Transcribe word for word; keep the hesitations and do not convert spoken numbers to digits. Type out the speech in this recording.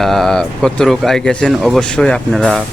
কতটুকু আই গেছেন অবশ্যই আপনারা।